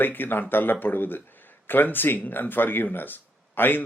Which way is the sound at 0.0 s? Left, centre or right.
Left.